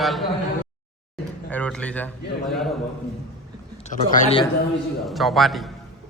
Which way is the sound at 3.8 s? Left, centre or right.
Left.